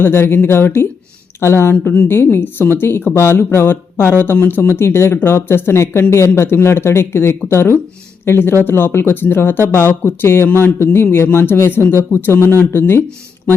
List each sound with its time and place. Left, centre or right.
0.0 s speech: left